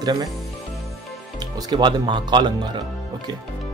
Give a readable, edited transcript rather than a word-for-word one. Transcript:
में। उसके बाद है महाकाल अंगारा, ओके।